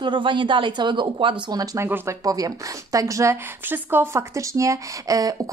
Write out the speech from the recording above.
Eksplorowanie dalej całego układu słonecznego, że tak powiem. Także wszystko faktycznie.